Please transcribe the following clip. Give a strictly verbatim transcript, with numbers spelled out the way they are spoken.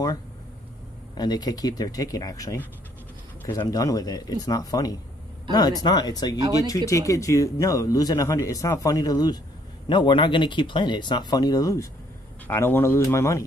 And they could keep their ticket, actually, because I'm done with it. It's not funny. No, it's not. It's like you get two tickets, you no losing a hundred. It's not funny to lose. No, we're not gonna keep playing it. It's not funny to lose. I don't want to lose my money.